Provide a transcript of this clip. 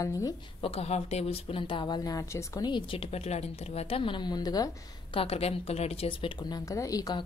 ఒక half table spoon అంత ఆవాలని add చేసుకొని ఇది చిటపటలాడిన తర్వాత మనం ముందుగా కాకరకాయ ముక్కలు రెడీ చేసి పెట్టుకున్నాం కదా, ఈ.